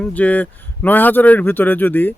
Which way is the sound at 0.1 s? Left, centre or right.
Left.